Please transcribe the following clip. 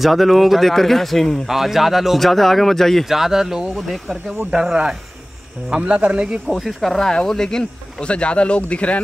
ज़्यादा लोगों को देख करके सही नहीं है। हाँ, ज़्यादा लोग ज़्यादा आगे मत जाइए। ज़्यादा लोगों को देख करके वो डर रहा है, हमला करने की कोशिश कर रहा है वो, लेकिन उसे ज़्यादा लोग दिख रहे हैं।